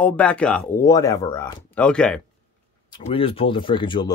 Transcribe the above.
Obeka, whatever. Okay. We just pulled the freaking Jewel.